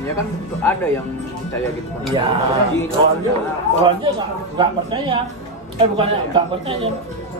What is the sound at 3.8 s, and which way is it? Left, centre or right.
Speech, centre.